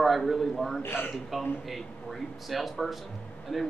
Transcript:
I really learned how to become a great salesperson. I didn't